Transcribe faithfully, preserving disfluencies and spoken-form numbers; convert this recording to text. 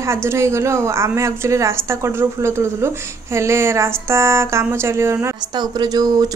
ହାଜର ହେଇଗଲୁ। ଆଉ ଆମେ ଆକ୍ଚୁଆଲି ରାସ୍ତା କଡ଼ରୁ ଫୁଲ ତୋଳୁଥିଲୁ, ହେଲେ ରାସ୍ତା କାମ ଚାଲିଗଲା, ରାସ୍ତା ଉପରେ ଯେଉଁ।